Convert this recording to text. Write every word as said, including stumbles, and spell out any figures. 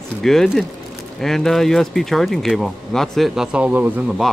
Good. And a U S B charging cable. That's it. That's all that was in the box.